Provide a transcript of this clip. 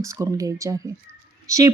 Mix करून घ्यायचे आहे. शेप.